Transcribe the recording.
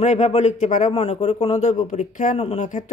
তোমরা এভাবে লিখতে পারো, মনে করো কোনো দৈব পরীক্ষা নমুনা ক্ষেত্র।